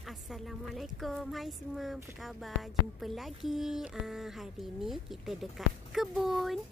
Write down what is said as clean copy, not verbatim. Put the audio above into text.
Assalamualaikum. Hai semua, apa khabar? Jumpa lagi. Hari ni kita dekat kebun.